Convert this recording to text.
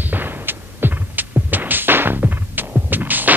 (no speech)